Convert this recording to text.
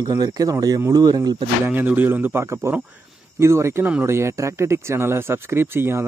வந்திருக்கு. அதனுடைய முழு விவரங்கள் பற்றி தாங்க இந்த வீடியோவில் வந்து பார்க்க போகிறோம். இது வரைக்கும் நம்மளுடைய டிராக்டர்டெக் சேனலை சப்ஸ்கிரைப் செய்யாத